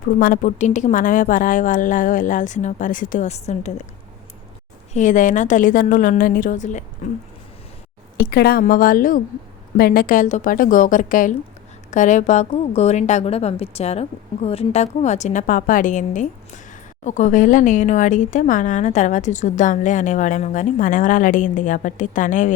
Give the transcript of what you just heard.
ఇప్పుడు మన పుట్టింటికి మనమే పరాయి వాళ్ళలాగా వెళ్ళాల్సిన పరిస్థితి వస్తుంటుంది. ఏదైనా తల్లిదండ్రులు ఉన్నన్ని రోజులే. ఇక్కడ అమ్మ వాళ్ళు బెండకాయలతో పాటు గోకరకాయలు, కరివేపాకు, గోరింటాకు కూడా పంపించారు. గోరింటాకు మా చిన్న పాప అడిగింది. ఒకవేళ నేను అడిగితే మా నాన్న తర్వాత చూద్దాంలే అనేవాడేమో, కానీ మనవరాలు అడిగింది కాబట్టి తనే.